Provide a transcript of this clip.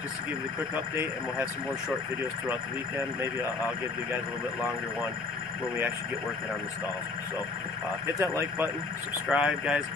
Just to give you a quick update, and we'll have some more short videos throughout the weekend. Maybe I'll give you guys a little bit longer one when we actually get working on the stalls. So hit that like button, subscribe, guys.